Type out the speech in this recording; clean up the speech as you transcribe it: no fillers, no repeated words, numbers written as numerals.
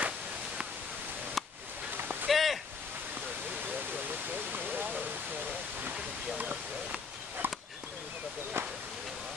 Okay.